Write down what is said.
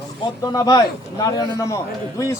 পদ্মনাভায় নারায়ণ নম। দুই।